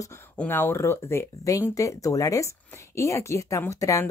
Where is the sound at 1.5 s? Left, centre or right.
Left.